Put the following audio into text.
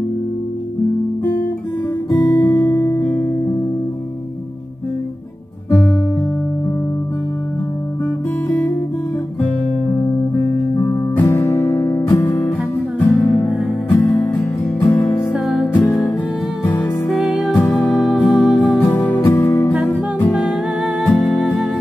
한 번만 웃어주세요. 한 번만.